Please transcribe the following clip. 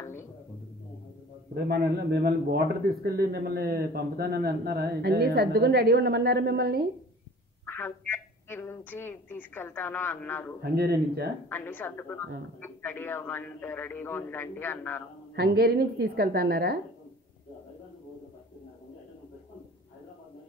ఇప్పుడు మిమ్మల్ని బోర్డర్ తీసుకెళ్ళి మిమ్మల్ని పంపుతానని అంటున్నారా? అన్నీ సర్దుకుని రెడీ ఉండమన్నారా మిమ్మల్ని? హంగేరీ నుంచి తీసుకెళ్తాను అన్నారు. హంగేరీ నుంచా? అన్ని సర్దుకుని రెడీ అవ్వండి, రెడీగా ఉండండి అన్నారు. హంగేరీ నుంచి తీసుకెళ్తా అన్నారా?